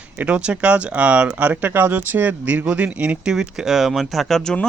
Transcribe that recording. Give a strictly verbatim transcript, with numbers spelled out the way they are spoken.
এটা হচ্ছে কাজ। আর আরেকটা কাজ হচ্ছে দীর্ঘদিন ইনঅ্যাক্টিভ মানে থাকার জন্য।